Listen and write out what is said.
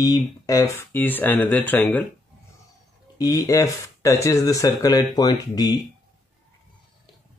EF is another triangle. EF touches the circle at point D.